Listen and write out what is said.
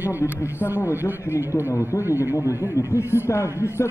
Du prix Samour et John Cunnington à Auteuil, également deuxième du prix Citage.